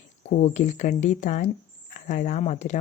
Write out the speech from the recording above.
കോകിൽക്കണ്ടി താൻ, അതായത് ആ മധുര.